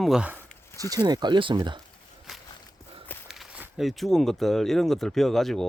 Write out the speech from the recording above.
나무가 지천에 깔렸습니다. 이 죽은 것들 이런 것들 베어 가지고.